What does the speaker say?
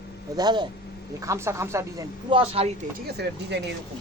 দেখা যায় এই খামসা খামসা ডিজাইন পুরো শাড়িতে, ঠিক আছে? ডিজাইন এরকম।